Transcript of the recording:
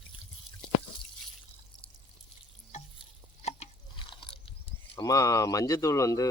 அம்மா மஞ்சத்தூள் வந்து